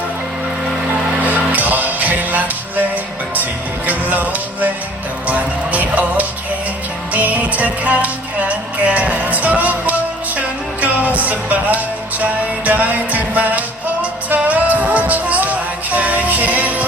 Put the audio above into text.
ก่อนเคยลังเลบางทีก็โลเล แต่วันนี้โอเคแค่มีเธอข้างข้างกัน ทุกวันฉันก็สบายใจได้ตื่นมาพบเธอ ทุกเช้า แค่คิด